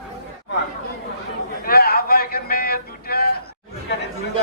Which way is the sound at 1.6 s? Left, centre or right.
Left.